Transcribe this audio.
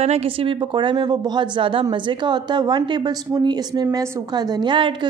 ना किसी भी पकौड़े में वो बहुत ज़्यादा मज़े का होता है। 1 टेबल स्पून ही इसमें मैं सूखा धनिया ऐड।